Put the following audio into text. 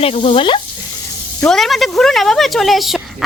বলো, রোদের মধ্যে ঘুরো না বাবা, চলে এসো।